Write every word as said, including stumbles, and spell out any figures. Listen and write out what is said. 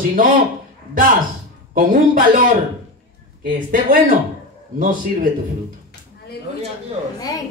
Si no das con un valor que esté bueno, no sirve tu fruto. Aleluya.